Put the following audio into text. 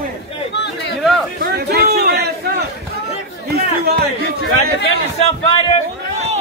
Get up. Get your ass up. He's too high. Get your ass up. Defend yourself, fighter.